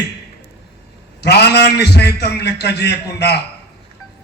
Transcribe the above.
ప్రాణాన్ని సైతం లెక్క చేయకుండా.